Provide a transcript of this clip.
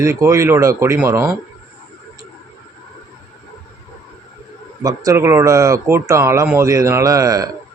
இது கோயிலோட கொடிமரம். பக்தர்களோட கூட்டம் அலமோதியதுனால.